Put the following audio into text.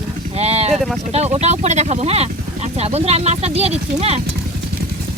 হ্যাঁ, ওটা উপরে দেখাবো। হ্যাঁ, আচ্ছা বন্ধুরা, আমি মাছটা দিয়ে দিচ্ছি। হ্যাঁ।